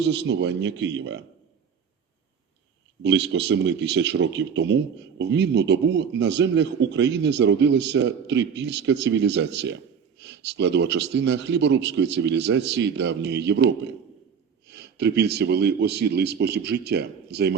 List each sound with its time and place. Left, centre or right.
0.0 s speech: right
3.0 s speech: right
14.7 s speech: right